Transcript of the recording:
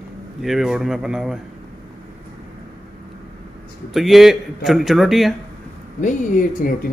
ये भी वुड में बना हुआ है। तो ये चुनौती है? नहीं, ये चुनौती।